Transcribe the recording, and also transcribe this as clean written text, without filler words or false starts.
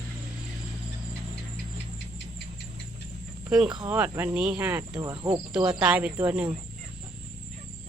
เพิ่งคลอดวันนี้ห้าตัว หกตัวตายไปตัวหนึ่ง